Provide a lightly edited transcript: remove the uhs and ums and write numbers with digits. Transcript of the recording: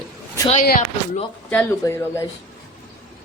6 આપણે બ્લોગ ચાલુ કર્યો ગાઈસ.